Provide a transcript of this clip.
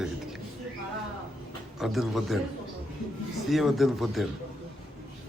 Один в один. Всі один в один.